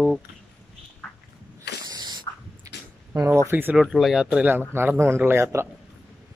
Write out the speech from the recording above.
ഞങ്ങൾ ഓഫീസിലോട്ടുള്ള യാത്രയിലാണ്, നടന്നുകൊണ്ടുള്ള യാത്ര.